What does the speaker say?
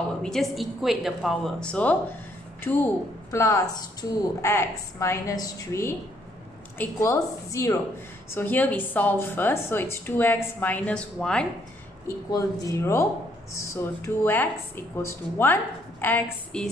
We just equate the power. So 2 plus 2x minus 3 equals 0. So here we solve first. So it's 2x minus 1 equals 0. So 2x equals to 1, x is